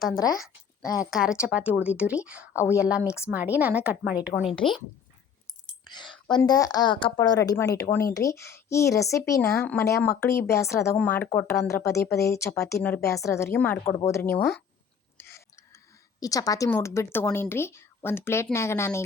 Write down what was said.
ಅಂತಂದ್ರೆ ಖಾರ ಚಪಾತಿ ಉಳ್ದಿದ್ದು ರೀ, ಅವು ಎಲ್ಲ ಮಿಕ್ಸ್ ಮಾಡಿ ನಾನು ಕಟ್ ಮಾಡಿ ಇಟ್ಕೊಂಡೀನಿ ರೀ. ಒಂದು ಕಪ್ಪೊಳಗೆ ರೆಡಿ ಮಾಡಿ ಇಟ್ಕೊಂಡೀನಿ ರೀ. ಈ ರೆಸಿಪಿನ ಮನ್ಯಾಗ ಮಕ್ಳಿಗೆ ಬೇಸ್ರ ಆದಾಗ ಮಾಡಿಕೊಟ್ರಂದ್ರೆ ಪದೇ ಪದೇ ಚಪಾತಿನವ್ರು ಬೇಸ್ರ ಆದವ್ರಿಗೆ ಮಾಡಿಕೊಡ್ಬೋದು ರೀ ನೀವು. ಈ ಚಪಾತಿ ಮುರಿದ್ಬಿಟ್ಟು ತೊಗೊಂಡೀನಿ ರೀ. ಒಂದು ಪ್ಲೇಟ್ನ್ಯಾಗ ನಾನು.